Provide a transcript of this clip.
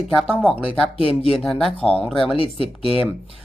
ครับต้องบอกเลยครับเกมเยือนทางด้านของเรอัลมาดริด10 เกม